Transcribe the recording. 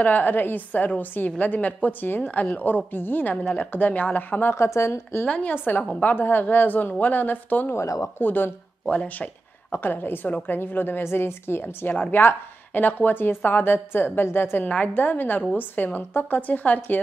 الرئيس الروسي فلاديمير بوتين الأوروبيين من الإقدام على حماقة لن يصلهم بعدها غاز ولا نفط ولا وقود ولا شيء. وقال الرئيس الأوكراني فلوديمير زيلينسكي أمس الأربعاء إن قواته استعادت بلدات عدة من الروس في منطقة خاركيف.